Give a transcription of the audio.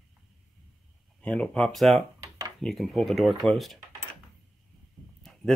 Handle pops out, and you can pull the door closed.